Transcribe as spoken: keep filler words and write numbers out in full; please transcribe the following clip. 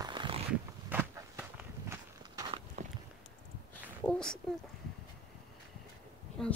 Fosen.